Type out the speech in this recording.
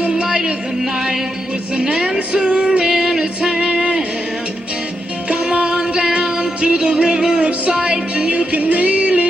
The light of the night with an answer in his hand. Come on down to the river of sight and you can really.